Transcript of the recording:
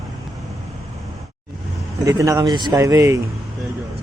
Dito na kami sa Skyway.